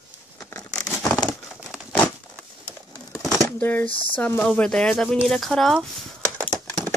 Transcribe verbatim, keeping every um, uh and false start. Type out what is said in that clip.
There's some over there that we need to cut off.